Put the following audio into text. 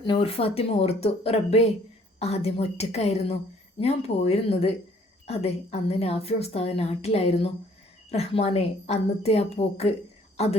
നൂർ ഫാത്തിമ ഓർത്തു, റബ്ബേ, ആദ്യം ഒറ്റക്കായിരുന്നു ഞാൻ പോയിരുന്നത്. അതെ, അന്ന് നാഫി ഉസ്താദ് നാട്ടിലായിരുന്നു. റഹ്മാനെ, അന്നത്തെ ആ പോക്ക് അത്.